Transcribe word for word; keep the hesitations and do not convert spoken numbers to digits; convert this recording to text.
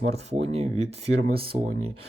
Смартфонів від фірми Sony.